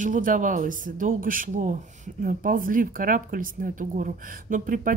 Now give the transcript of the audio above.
Тяжело давалось, долго шло, ползли, карабкались на эту гору. Но при